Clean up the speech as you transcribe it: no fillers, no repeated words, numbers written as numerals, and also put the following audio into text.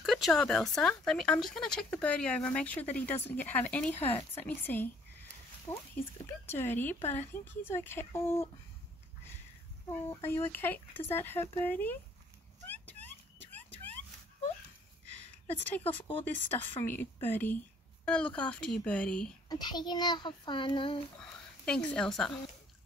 Good job, Elsa. I'm just going to check the birdie over and make sure that he doesn't have any hurts. Let me see. Oh, he's a bit dirty, but I think he's okay. Oh, are you okay? Does that hurt, birdie? Tweet, tweet, tweet, tweet. Oh. Let's take off all this stuff from you, birdie. I'm going to look after you, birdie. I'm taking a Hafana. Thanks, Elsa.